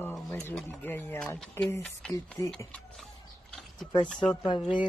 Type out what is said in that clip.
Oh, ma jolie Gaïa, qu'est-ce que t'es? Tu patiente, ma belle.